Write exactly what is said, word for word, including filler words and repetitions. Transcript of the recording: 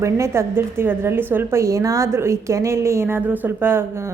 ಬೆಣ್ಣೆ ತೆಗ್ದಿರ್ತೀವಿ, ಅದರಲ್ಲಿ ಸ್ವಲ್ಪ ಏನಾದರೂ ಈ ಕೆನೆಯಲ್ಲಿ ಏನಾದರೂ ಸ್ವಲ್ಪ.